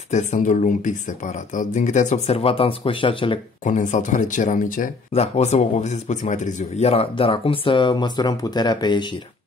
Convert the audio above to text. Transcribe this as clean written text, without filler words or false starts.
Testându-l un pic separat. Din câte ați observat, am scos și acele condensatoare ceramice. Da, o să vă povestesc puțin mai târziu. Dar acum să măsurăm puterea pe ieșire.